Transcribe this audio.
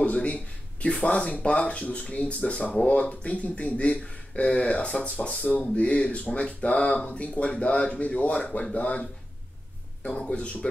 Ali que fazem parte dos clientes dessa rota, tenta entender a satisfação deles, como é que tá, mantém qualidade, melhora a qualidade. É uma coisa super